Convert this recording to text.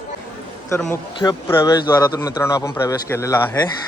तर मुख्य प्रवेशद्वारातून मित्रांनो आपण प्रवेश केलेला आहे.